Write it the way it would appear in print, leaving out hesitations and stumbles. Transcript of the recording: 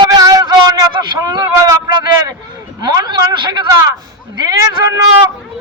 আয়োজন, এত সুন্দরভাবে আপনাদের মন মানসিকতা দিনের জন্য।